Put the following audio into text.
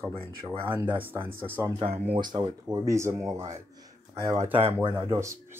Coming through. We understand, so sometimes most of it we're busy mobile. I have a time when I just